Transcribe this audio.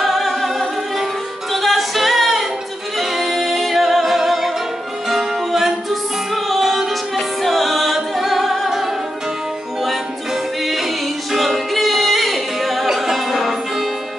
Toda a gente veria quanto sou desgraçada, quanto finjo alegria.